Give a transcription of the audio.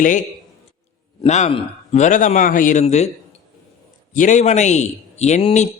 நாம் விரதமாக இருந்து இறைவனை எண்ணி.